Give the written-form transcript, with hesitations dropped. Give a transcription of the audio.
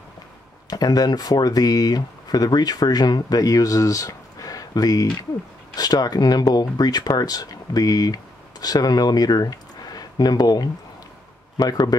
And then for the breech version that uses the stock Nymble breech parts, the 7mm Nymble micro